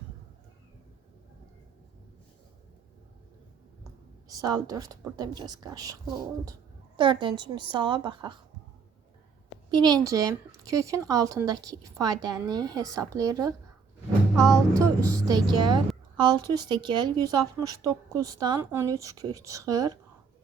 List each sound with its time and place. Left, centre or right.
4.4 s a woman's voice: centre
9.7 s a woman's voice: centre
14.5 s a woman's voice: centre